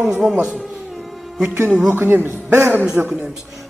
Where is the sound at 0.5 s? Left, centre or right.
Centre.